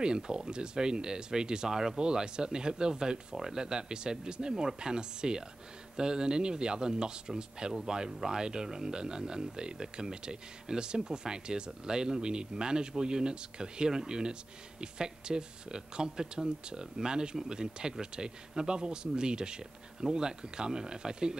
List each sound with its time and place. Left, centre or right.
0.0 s speech: right